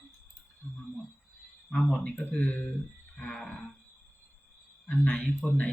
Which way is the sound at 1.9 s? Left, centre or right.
Centre.